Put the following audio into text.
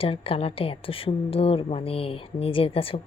কালারটা এত সুন্দর, মানে নিজের কাছেও।